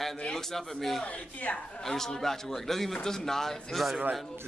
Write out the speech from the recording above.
And then he looks up at me. Yeah. I just go back to work. Doesn't nod. Doesn't say nothing.